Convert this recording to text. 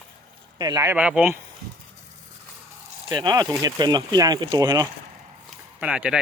ได้หลายบ่ครับผม แต่อ๋อถุงเห็ดเพิ่นเนาะพี่ยางเป็นตัวเนาะ มันอาจจะได้